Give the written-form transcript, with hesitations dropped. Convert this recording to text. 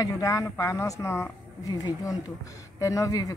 Ajudanu pa anos no vivi juntu, e no vivi.